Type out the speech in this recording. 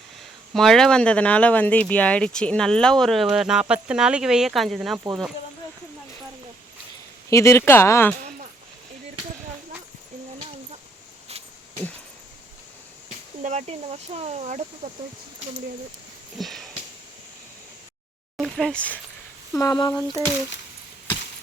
மழை வந்ததுனால வந்து இப்படி ஆயிடுச்சு. நல்லா ஒரு 10 நாளைக்கு வெய்ய காஞ்சதுன்னா போதும். இது இருக்கா? ஆமாம், இது இருக்கிறதுனால தான். இல்லைன்னா அதுதான். இந்த வாட்டி இந்த வருஷம் அடுப்பு பற்ற வச்சிருக்க முடியாது. ஃப்ரெண்ட்ஸ், மாமா வந்து.